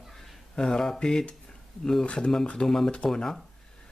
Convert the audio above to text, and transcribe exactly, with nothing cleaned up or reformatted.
Rapide، الخدمة مخدومة متقونه.